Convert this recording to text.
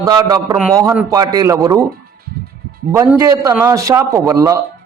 Doctor Mohan Patil ಅವರು, ಬಂಜೆತನ ಶಾಪವಲ್ಲ.